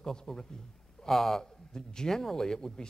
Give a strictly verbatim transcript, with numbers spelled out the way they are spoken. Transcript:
Gospel written? Uh, generally, it would be